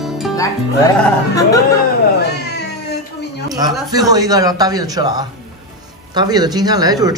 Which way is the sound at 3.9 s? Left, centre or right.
Centre.